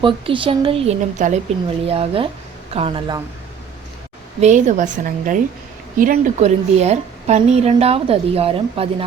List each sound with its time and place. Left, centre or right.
0.0 s a woman's voice: centre
4.4 s a woman's voice: right